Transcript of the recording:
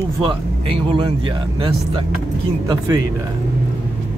Chuva em Rolândia, nesta quinta-feira.